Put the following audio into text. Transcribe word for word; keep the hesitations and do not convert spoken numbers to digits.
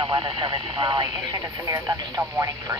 Weather Service in Raleigh issued a severe thunderstorm warning for